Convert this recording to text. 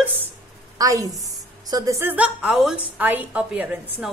Eyes. So this is the owl's eye appearance. Now